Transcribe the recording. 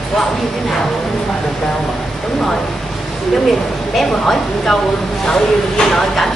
Của ổng như thế nào. Cao mà. Đúng rồi, giống như bé vừa hỏi chuyện câu sợ gì nọ cảm.